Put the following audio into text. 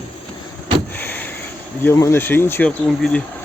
Є в мене ще інші автомобілі.